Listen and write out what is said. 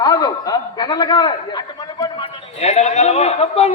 కాదు, ఎండల కాలం. ఎండల కాలము.